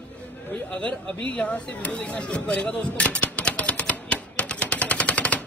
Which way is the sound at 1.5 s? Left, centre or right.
Left.